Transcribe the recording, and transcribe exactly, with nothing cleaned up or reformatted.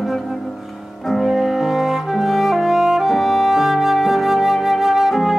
(no speech)